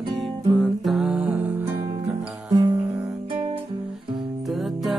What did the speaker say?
Dipertahankan. Tetap.